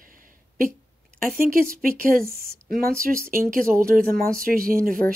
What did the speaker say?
I think it's because Monsters Inc. is older than Monsters University.